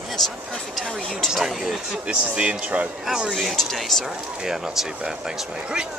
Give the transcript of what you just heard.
Yes, I'm perfect. How are you today? Good? This is the intro. How are you today, sir? Yeah, not too bad, thanks, mate.